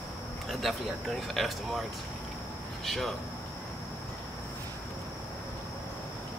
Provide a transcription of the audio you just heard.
I definitely got a thing for Aston Martins, for sure.